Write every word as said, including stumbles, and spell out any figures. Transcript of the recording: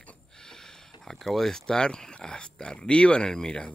Acabo de estar hasta arriba en el mirador.